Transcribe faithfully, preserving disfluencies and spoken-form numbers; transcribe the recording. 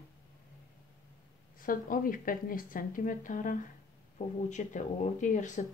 Sad ovih petnaest centimetara povučete ovdje jer se